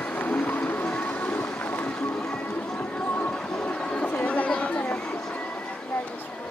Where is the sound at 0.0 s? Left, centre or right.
Left.